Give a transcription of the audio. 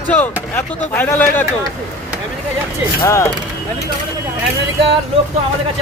এত তো ভাইরাল হয়ে গেছো। আমেরিকা যাচ্ছে। হ্যাঁ, আমেরিকার লোক তো আমাদের কাছে।